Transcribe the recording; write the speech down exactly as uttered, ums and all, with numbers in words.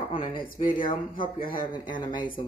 On the next video. Hope you're having an amazing